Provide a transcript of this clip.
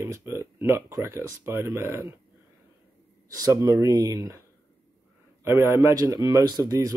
But Nutcracker, Spider-Man, Submarine. I mean, I imagine most of these